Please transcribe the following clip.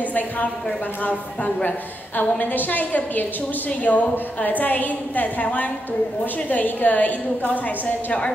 It's like half Garba, half Bhangra. 我们的下一个演出是由在台湾读博士的一个印度高材生叫。